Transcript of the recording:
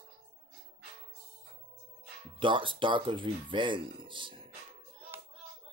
Darkstalkers Revenge.